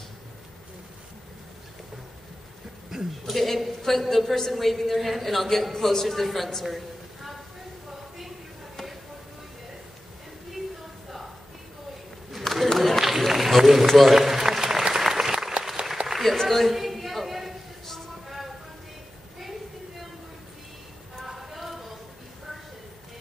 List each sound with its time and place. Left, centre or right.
2.9 s a man's voice: centre
3.3 s a woman's voice: centre
12.3 s a sound: centre
13.0 s run: centre
13.5 s a man's voice: centre
13.9 s applause: centre
16.2 s a sound: centre
21.3 s clip-clop: centre